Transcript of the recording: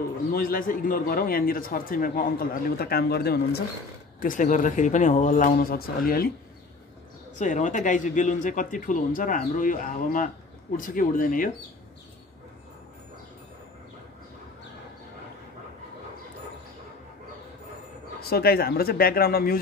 नोइजलाई चाहिँ इग्नोर गरौँ। यहाँनिर छरछिमेकमा अङ्कलहरूले उता काम गर्दै हुनुहुन्छ, त्यसले गर्दाखेरि पनि हल्ला आउन सक्छ अलिअलि। सो हेरौँ त गाइज, यो बेलुन चाहिँ कति ठुलो हुन्छ र हाम्रो यो हावामा उड्छ कि उड्दैन यो। सो गाइज, हाम्रो चाहिँ ब्याकग्राउन्डमा म्युजिक।